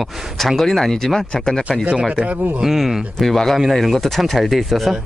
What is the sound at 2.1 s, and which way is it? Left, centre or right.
Speech, centre.